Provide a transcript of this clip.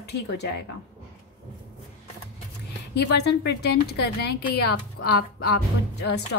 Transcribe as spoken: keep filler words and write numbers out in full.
ठीक हो जाएगा। ये पर्सन प्रिटेंड कर रहे हैं कि ये आप आप आपको स्टॉप।